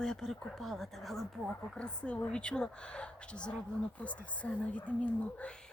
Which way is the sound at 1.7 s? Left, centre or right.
Centre.